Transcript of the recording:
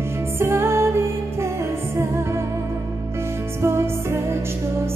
Slavim te sad zbog sveg što